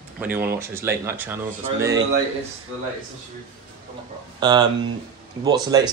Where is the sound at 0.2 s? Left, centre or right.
Centre.